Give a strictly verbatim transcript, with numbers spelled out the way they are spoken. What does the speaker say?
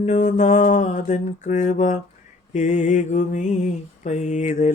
നാഥൻ കൃപ ഏകുമീ പൈതൽ.